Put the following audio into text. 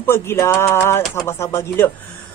Pergilah, sabar-sabar gila.